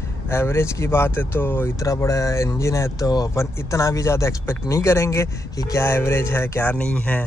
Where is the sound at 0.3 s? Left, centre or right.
Centre.